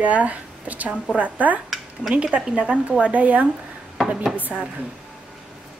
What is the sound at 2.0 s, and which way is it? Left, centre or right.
A woman's voice, right.